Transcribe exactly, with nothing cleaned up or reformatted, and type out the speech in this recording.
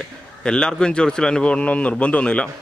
എല്ലാവർക്കും ചൊറിച്ചിൽ അനുഭവണമെന്ന് നിർബന്ധമൊന്നുമില്ല.